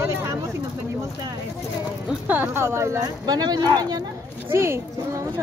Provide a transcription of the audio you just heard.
Dejamos y nos venimos a bailar. ¿Van a venir mañana? Sí. Vamos a